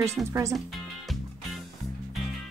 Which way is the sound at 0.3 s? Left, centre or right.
Right.